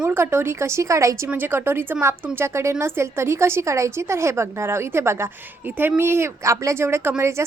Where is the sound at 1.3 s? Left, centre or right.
Right.